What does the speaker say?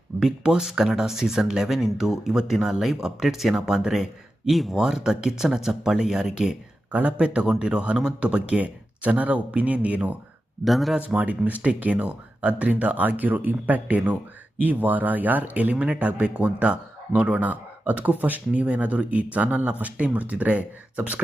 Big boss Kannada season 11 ಇಂದು ಇವತ್ತಿನ live updates ಏನಪ್ಪ ಅಂದರೆ, ಈ ವಾರದ ಕಿಚ್ಚನ ಚಪ್ಪಾಳೆ ಯಾರಿಗೆ, ಕಳಪೆ ತಗೊಂಡಿರೋ ಹನುಮಂತು ಬಗ್ಗೆ ಜನರ ಒಪಿನಿಯನ್ ಏನು, ಧನರಾಜ್ ಮಾಡಿದ ಮಿಸ್ಟೇಕ್ ಏನು, ಅದರಿಂದ ಆಗಿರೋ ಇಂಪ್ಯಾಕ್ಟ್ ಏನು, ಈ ವಾರ ಯಾರು ಎಲಿಮಿನೇಟ್ ಆಗಬೇಕು ಅಂತ ನೋಡೋಣ. ಅದಕ್ಕೂ ಫಸ್ಟ್ ನೀವೇನಾದರೂ ಈ ಚಾನಲ್ನ ಫಸ್ಟ್ ಟೈಮ್ ನೋಡ್ತಿದ್ರೆ ಸಬ್ಸ್ಕ್ರೈಬ್.